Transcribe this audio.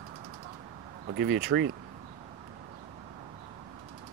I'll give you a treat.